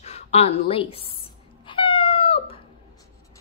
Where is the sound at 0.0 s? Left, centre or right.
Left.